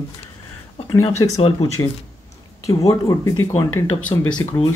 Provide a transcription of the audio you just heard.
अपने आप से एक सवाल पूछिए कि what would be the content of some basic rules.